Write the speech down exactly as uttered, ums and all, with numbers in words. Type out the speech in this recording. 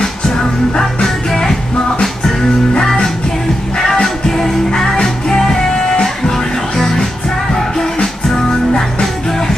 좀 바쁘게 뭐든 I don't care, I don't care, I don't care. 뭔가 다르게 더 나쁘게.